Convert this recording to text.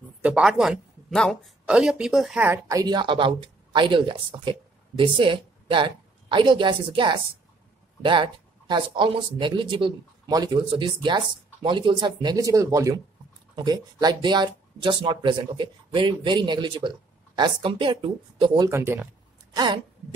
The part 1. Now, earlier people had idea about ideal gas. Okay, they say that ideal gas is a gas that has almost negligible molecules. So these gas molecules have negligible volume, okay, like they are just not present, okay, very, very negligible as compared to the whole container. And